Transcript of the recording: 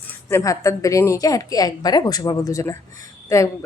মানে ভাত টাত বেড়ে নিয়ে গিয়ে আর কি একবারে বসে পড়বো দুজনে। তো।